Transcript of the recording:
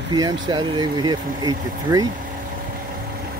p.m. Saturday, we're here from 8 to 3.